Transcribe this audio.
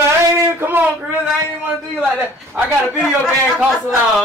I ain't even, come on, Chris. I ain't even want to do you like that. I got a video game console out.